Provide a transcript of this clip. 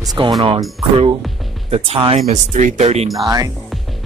What's going on, crew? The time is 3:39.